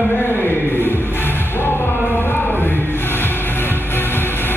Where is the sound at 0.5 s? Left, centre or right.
Left.